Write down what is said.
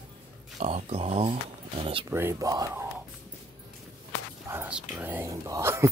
Alcohol and a spray bottle. And a spray bottle.